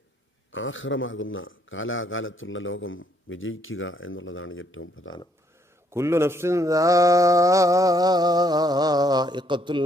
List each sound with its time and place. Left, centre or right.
0.5 s a man's voice: left
5.9 s mantra: centre